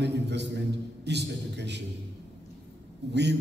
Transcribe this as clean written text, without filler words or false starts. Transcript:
Investment is education. We